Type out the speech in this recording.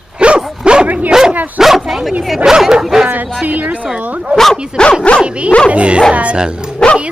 Over here we have Shante. He's about 2 years old. He's a big baby. Yes, hello. He